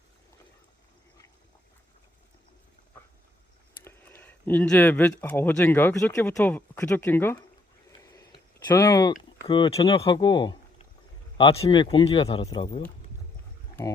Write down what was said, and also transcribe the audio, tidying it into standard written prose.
이제 어젠가 그저께부터 그저께인가 저녁하고 아침에 공기가 다르더라고요.